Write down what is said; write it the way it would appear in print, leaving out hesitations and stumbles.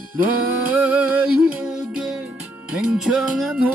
너에게 냉정한.